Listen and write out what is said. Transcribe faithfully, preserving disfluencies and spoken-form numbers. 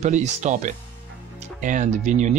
Stop it. And when you